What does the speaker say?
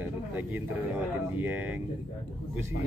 Garut lagi, ntar lewatin Dieng. Gue sih.